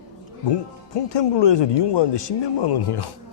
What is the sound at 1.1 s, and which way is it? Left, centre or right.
Speech, left.